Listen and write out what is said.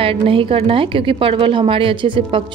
add नहीं करना है क्योंकि परवल हमारे अच्छे से पक